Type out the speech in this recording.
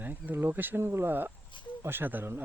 কিন্তু লোকেশনগুলো অসাধারণ।